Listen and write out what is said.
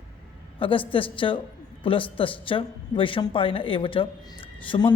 अगस्त्यश्च पुलस्त्यश्च वैशंपायन एव च।